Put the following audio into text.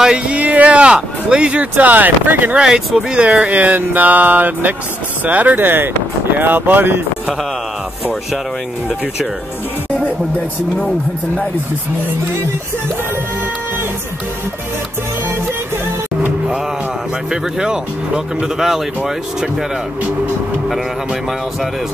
Yeah! Leisure time! Friggin' rights, we'll be there in next Saturday. Yeah, buddy. Haha, foreshadowing the future. But that you know, and tonight is just me and you. Ah, my favorite hill. Welcome to the valley, boys. Check that out. I don't know how many miles that is.